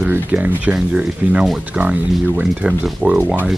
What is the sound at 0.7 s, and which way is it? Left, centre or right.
Speech, centre.